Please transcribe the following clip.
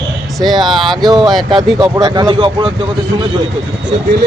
সে আগেও একাধিক অপরাধমূলক একাধিক অপরাধ জগতের সঙ্গে জড়িত।